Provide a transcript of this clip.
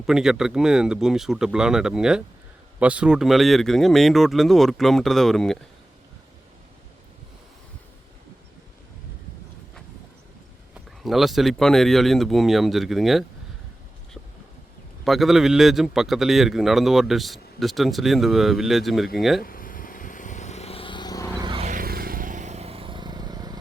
Company கட்டுறதுக்குமே இந்த பூமி சூட்டபிளான இடமுங்க. Bus route மேலேயே இருக்குதுங்க. மெயின் ரோட்லேருந்து 1 கிலோமீட்டர் தான் வருங்க. நல்லா செழிப்பான ஏரியாலையும் இந்த பூமி அமைஞ்சிருக்குதுங்க. பக்கத்தில் வில்லேஜும் பக்கத்துலேயே இருக்குது. நடந்து போகிற டிஸ்டன்ஸ்லேயும் இந்த வில்லேஜும் இருக்குங்க.